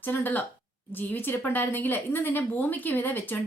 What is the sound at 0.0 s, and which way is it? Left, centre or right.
Speech, left.